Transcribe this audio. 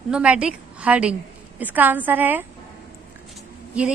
Nomadic herding. इसका answer है ये।